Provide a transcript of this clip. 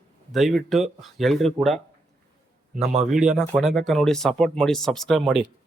ದಯವಿಟ್ಟು ಎಲ್ಲರೂ ಕೂಡ ನಮ್ಮ ವಿಡಿಯೋನ ಕೊನೆ ತನಕ ನೋಡಿ, ಸಪೋರ್ಟ್ ಮಾಡಿ, ಸಬ್ಸ್ಕ್ರೈಬ್ ಮಾಡಿ.